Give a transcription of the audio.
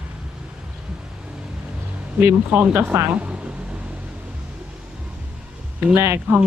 ริมคลองกระสัง แรกห้อง